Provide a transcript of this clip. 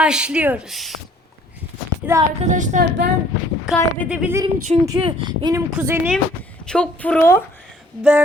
Başlıyoruz. Bir de arkadaşlar, ben kaybedebilirim çünkü benim kuzenim çok pro. Ben